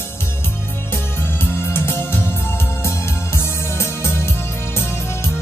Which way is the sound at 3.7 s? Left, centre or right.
Left.